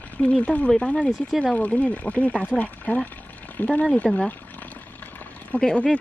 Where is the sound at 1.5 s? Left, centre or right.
Left.